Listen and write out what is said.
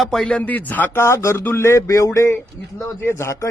पहिल्यांदी झाका, गर्दुल्ले, बेवडे इथलं जे झाकण.